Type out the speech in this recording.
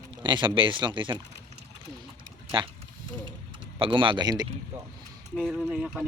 Ay, isang beses lang, tisan. Ha? Pag umaga, hindi. Meron na yan.